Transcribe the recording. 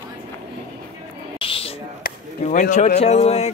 Mi buen Chochas, güey.